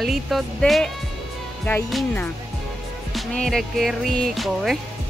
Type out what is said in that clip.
De gallina. Mire qué rico, ¿ves?